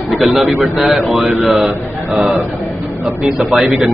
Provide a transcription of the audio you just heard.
निकलना भी पड़ता है और अपनी सफाई भी करनी।